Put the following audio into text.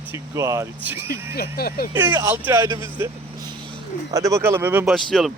Tingo hariç. Altı ayda bizde. Hadi bakalım hemen başlayalım.